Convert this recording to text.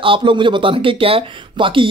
आप लोग मुझे बताना कि क्या है। बाकी।